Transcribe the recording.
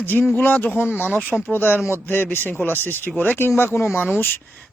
জিনগুলা যখন মানব সম্প্রদায়ের মধ্যে বিশৃঙ্খলা সৃষ্টি করে কিংবা কোনো মানুষ